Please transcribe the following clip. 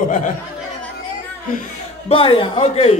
Vaya, ok.